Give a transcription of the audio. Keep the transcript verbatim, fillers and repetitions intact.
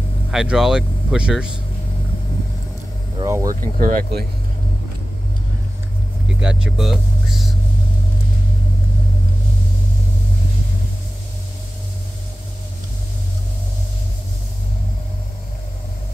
Hydraulic pushers. They're all working correctly. You got your books.